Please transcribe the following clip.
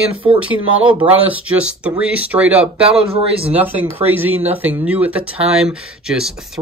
And 14 model brought us just 3 straight up Battledroids, nothing crazy, nothing new at the time, just